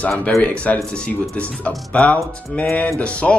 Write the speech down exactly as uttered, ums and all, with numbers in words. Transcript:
I'm very excited to see what this is about, man. The song.